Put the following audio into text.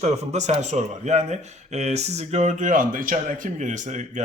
Tarafında sensör var. Yani sizi gördüğü anda içeriden kim gelirse.